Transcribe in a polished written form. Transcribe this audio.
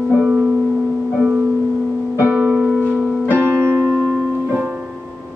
(no speech)